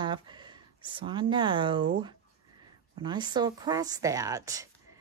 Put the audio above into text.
So I know when I sew across that,